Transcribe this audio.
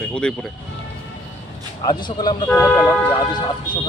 উদয়পুরে। আজ সকালে আমরা খবর পেলাম যে আজকে সকালে।